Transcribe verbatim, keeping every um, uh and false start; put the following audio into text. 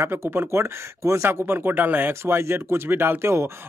पे coupon code, कौन सा कूपन कोड डालना है, x Y Z कुछ भी डालते हो।